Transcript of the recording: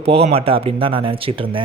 போக மாட்டா அப்படின்னு தான் நான் நினச்சிட்டு இருந்தேன்.